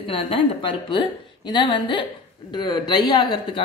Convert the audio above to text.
தான் இந்த பருப்பு. இதை வந்து ட்ரை ஆகிறதுக்காக.